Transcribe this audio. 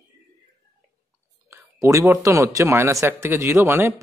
পরিবর্তন হচ্ছে -1 থেকে 0, মানে।